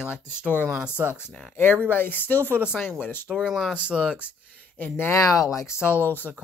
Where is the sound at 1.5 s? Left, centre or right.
Left.